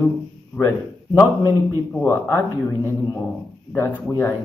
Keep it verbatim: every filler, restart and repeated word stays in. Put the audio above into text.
Ready? Not many people are arguing anymore that we are in.